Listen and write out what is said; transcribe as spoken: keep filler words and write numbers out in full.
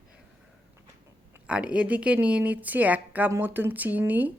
আর এদিকে নিয়ে নিচ্ছি এক কাপ মতন চিনি।